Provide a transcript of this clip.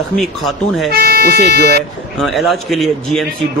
जख्मी खातून है उसे जो है इलाज के लिए GMC।